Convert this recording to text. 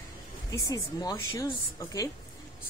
This is more shoes, okay?